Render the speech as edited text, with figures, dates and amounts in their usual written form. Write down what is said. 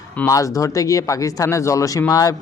মাছ ধরতে গিয়ে পাকিস্তানের জলসীমায়।